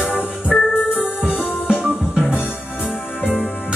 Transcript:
(no speech)